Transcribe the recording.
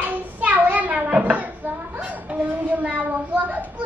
下午要买玩具的时候，你们就买。我说不。